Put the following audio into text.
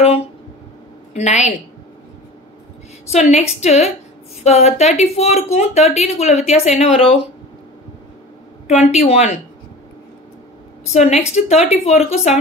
வரும்? 9. So next 34க்கும் 13க்குள்ள வித்தியாசம் என்ன வரும்? 21. So next 34க்கும்